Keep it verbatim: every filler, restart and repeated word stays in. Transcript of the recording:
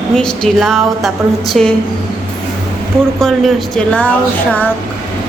মিষ্টি লাউ, তারপর হচ্ছে পুরকল নিয়ে এসছে লাউ শাক।